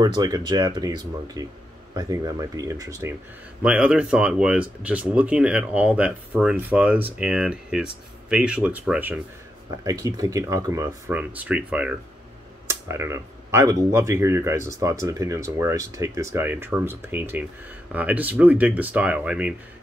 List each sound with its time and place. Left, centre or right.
0.0 s speech: centre